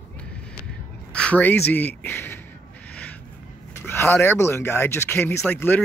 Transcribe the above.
Crazy hot air balloon guy just came. He's like literally